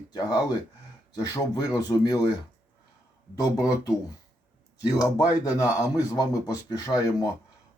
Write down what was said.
Тягали, це щоб ви розуміли доброту тіла Байдена, а ми з вами поспішаємо.